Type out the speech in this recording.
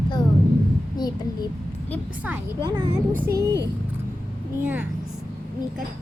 เลยนี่เป็นลิปลิปใสด้วยนะ ดูสิ เนี่ย มีกระ